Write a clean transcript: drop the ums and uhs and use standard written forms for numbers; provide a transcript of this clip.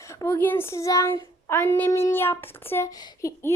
Bugün size annemin yaptığı.